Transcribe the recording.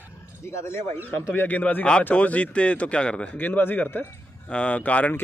हम तो भैया गेंदबाजी। आप टॉस जीतते तो क्या करते? गेंदबाजी करते। कारण?